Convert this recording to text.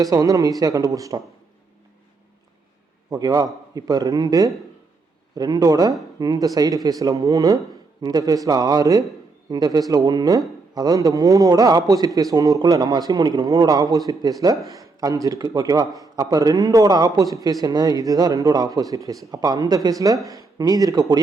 ஃபேஸை வந்து நம்ம ஈஸியாக கண்டுபிடிச்சிட்டோம். ஓகேவா? இப்போ ரெண்டு, ரெண்டோட இந்த சைடு ஃபேஸில் மூணு, இந்த ஃபேஸில் ஆறு, இந்த ஃபேஸில் ஒன்று. அதாவது இந்த மூணோட ஆப்போசிட் ஃபேஸ் ஒன்று இருக்குல்ல, நம்ம அசியூம் பண்ணிக்கணும். மூணோட ஆப்போசிட் ஃபேஸில் அஞ்சு இருக்குது. ஓகேவா? அப்போ ரெண்டோட ஆப்போசிட் ஃபேஸ் என்ன? இதுதான் ரெண்டோட ஆப்போசிட் ஃபேஸ். அப்போ அந்த ஃபேஸில் மீதி இருக்கக்கூடிய